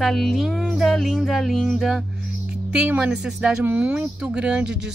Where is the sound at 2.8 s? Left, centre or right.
Centre.